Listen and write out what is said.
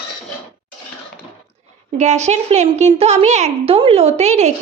গ্যাসের ফ্লেম কিন্তু আমি একদম লোতেই রেখে।